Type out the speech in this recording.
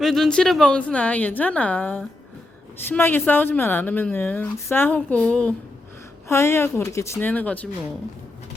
왜 눈치를 봐, 은순아. 괜찮아. 심하게 싸우지만 않으면은 싸우고 화해하고 그렇게 지내는 거지 뭐.